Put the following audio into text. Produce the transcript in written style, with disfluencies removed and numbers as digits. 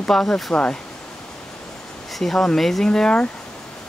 Butterfly. See how amazing they are?